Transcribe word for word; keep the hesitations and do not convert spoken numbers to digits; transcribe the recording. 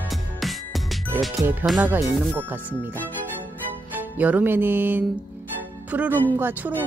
이렇게 변화가 있는 것 같습니다. 여름에는 푸르름과 초록.